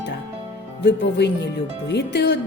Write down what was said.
Ви повинні любити.